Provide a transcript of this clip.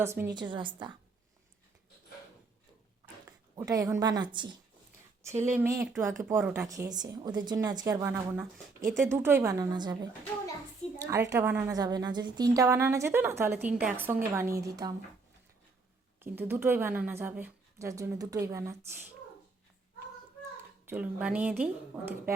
10 মিনিটের রাস্তা। ওটা এখন বানাচ্ছি। ছেলে মেয়ে একটু আগে পরোটা খেয়েছে, ওদের জন্য আজকে আর বানাবো না। এতে দুটোই বানানো যাবে, আরেকটা বানানো যাবে না। যদি তিনটা বানানো যেত না, তাহলে তিনটা একসঙ্গে বানিয়ে দিতাম, কিন্তু দুটোই বানানো যাবে, যার জন্য দুটোই বানাচ্ছি। চলুন বানিয়ে দিই ওদের।